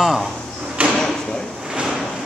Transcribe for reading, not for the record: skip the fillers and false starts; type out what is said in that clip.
That's right.